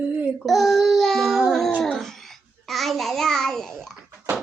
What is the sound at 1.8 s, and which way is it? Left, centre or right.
Babbling, centre.